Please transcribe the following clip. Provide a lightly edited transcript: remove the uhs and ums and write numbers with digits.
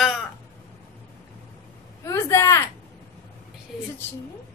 Who's that? Is it Jimin?